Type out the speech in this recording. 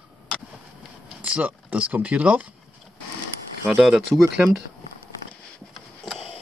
So, das kommt hier drauf. Gerade da dazu geklemmt.